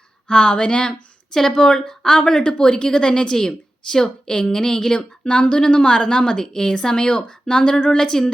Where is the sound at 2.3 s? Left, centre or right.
Left.